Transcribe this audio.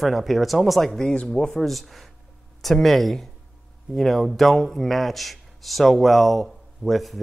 Up here. It's almost like these woofers, to me, you know, don't match so well with